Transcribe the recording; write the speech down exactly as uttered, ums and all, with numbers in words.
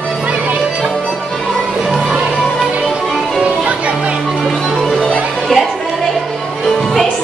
Get ready. Face.